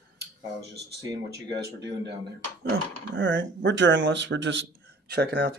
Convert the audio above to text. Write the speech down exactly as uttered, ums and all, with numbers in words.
I was just seeing what you guys were doing down there. Oh, all right. We're journalists. We're just checking out.